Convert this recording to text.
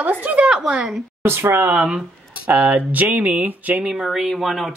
Let's do that one. Comes from Jamie Marie 102.